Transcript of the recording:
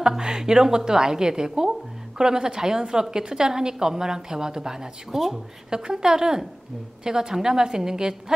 이런 것도 알게 되고 그러면서 자연스럽게 투자를 하니까 엄마랑 대화도 많아지고. 그쵸. 그래서 큰딸은 제가 장담할 수 있는 게.